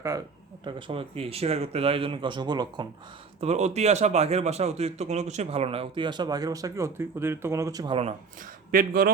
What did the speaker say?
এটাকে সবাই কি শিকার করতে যায়, এই জন্য অশুভ লক্ষণ। তারপর অতি আশা বাঘের বাসা, অতিরিক্ত কোনো কিছু ভালো নয়। অতি আশা বাঘের বাসা কি অতিরিক্ত কোনো কিছু ভালো না। পেট গরম।